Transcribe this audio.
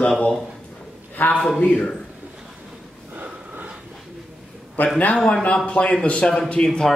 Level, half a meter. But now I'm not playing the 17th.